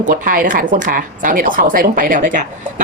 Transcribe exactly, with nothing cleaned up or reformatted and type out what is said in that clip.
กดไทยนะคะทุกคนค่ะสาวเน็ตเอาเข่าใส่ลงไปแล้วได้จ้ะ